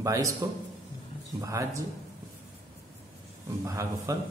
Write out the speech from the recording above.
22 को भाज्य भागफल।